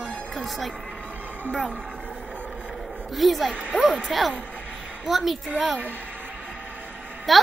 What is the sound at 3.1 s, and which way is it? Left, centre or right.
Speech, centre.